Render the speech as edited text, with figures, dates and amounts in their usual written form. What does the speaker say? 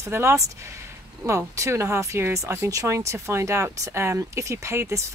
For the last, well, 2.5 years, I've been trying to find out if you paid this